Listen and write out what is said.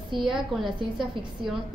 Con la ciencia ficción.